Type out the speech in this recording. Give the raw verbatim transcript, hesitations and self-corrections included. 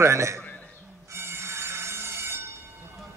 रहने।